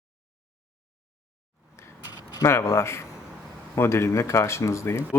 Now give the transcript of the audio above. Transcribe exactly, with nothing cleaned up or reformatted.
Merhabalar. Modelimle karşınızdayım. Bu